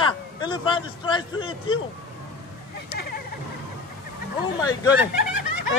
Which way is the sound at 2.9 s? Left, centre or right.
Left.